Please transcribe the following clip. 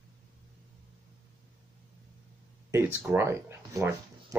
It's great. Like,